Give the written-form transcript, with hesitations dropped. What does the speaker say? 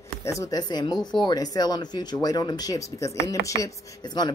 That's what they're saying. Move forward and sail on the future. Wait on them ships, because in them ships, it's going to